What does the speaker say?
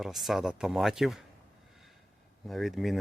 Розсада томатів, на відміну.